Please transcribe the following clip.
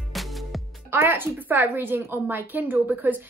I actually prefer reading on my Kindle because